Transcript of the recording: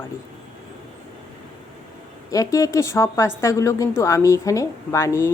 পারি। একে একে সব পাস্তাগুলো কিন্তু আমি এখানে বানিয়ে।